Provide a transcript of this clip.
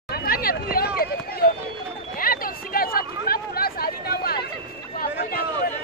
Kanya tuyombye tetuyombye, naye ate osigaza kipapula alina waati.